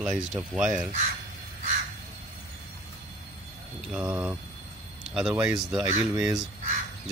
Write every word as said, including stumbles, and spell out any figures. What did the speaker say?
Spliced up wire. Uh, otherwise, the ideal way is